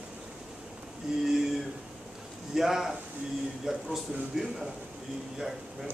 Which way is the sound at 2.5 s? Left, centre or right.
Centre.